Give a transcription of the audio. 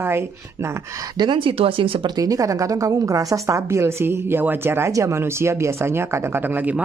Nah, dengan situasi yang seperti ini kadang-kadang kamu merasa stabil sih. Ya wajar aja, manusia biasanya kadang-kadang lagi